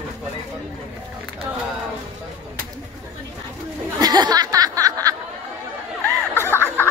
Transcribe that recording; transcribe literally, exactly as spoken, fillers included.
ตัวเลขต้นทุนแต่ว่าต้นทุน